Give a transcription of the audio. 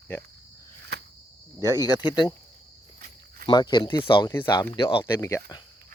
เนี่ย เดี๋ยวอีกอาทิตย์นึง มาเข็มที่สองที่สามเดี๋ยวออกเต็มอีกอะ